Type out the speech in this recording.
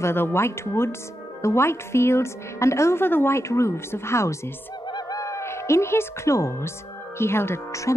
The white woods, the white fields, and over the white roofs of houses. In his claws he held a